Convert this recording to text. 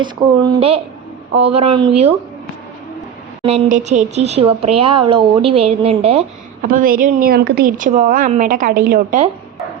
സ്കൂളിന്റെ over on view. എന്റെ ചേച്ചി ശിവപ്രിയ, അവൾ ഓടി വരുന്നുണ്ട്. അപ്പോൾ വരും, ഇനി നമുക്ക് തിരിച്ചു പോകാം അമ്മയുടെ കടയിലോട്ട്.